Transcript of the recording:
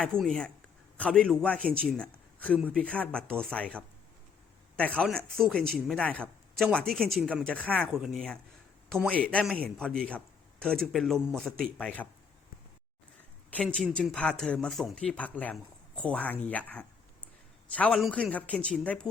ผู้นี้ฮะเขาได้รู้ว่าเคนชินอ่ะคือมือพิฆาตบัตโตไซครับ แต่เขาเนี่ยสู้เคนชินไม่ได้ครับ จังหวะที่เคนชินกำลังจะฆ่าคนคนนี้ฮะโทโมเอะได้มาเห็นพอดีครับ เธอจึงเป็นลมหมดสติไปครับ เคนชินจึงพาเธอมาส่งที่พักแรมโคฮางิยะฮะ เช้าวันรุ่งขึ้นครับเคนชินได้พูด